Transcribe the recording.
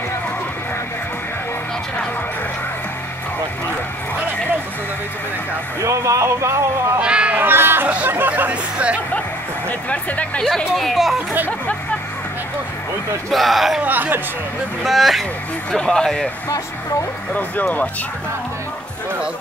Jo, má ho, má ho, má ho. Netvař se tak nadšeně. Vojta ještě. Ne, do háje. Máš proud? Rozdělovač.